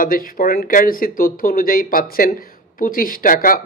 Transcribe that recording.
Bangladesh foreign currency তথ্য অনুযায়ী পাচ্ছেন 25 টাকা।